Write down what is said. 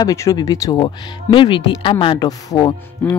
Abɛtwerɛ biribi to hɔ. Mɛredi ama adɔfoɔ.